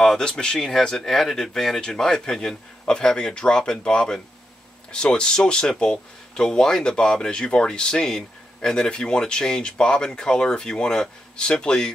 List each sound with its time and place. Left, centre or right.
0.2 s speech: centre